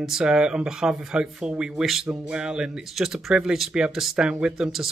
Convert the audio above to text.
On behalf of Hopeful, we wish them well, and it's just a privilege to be able to stand with them, to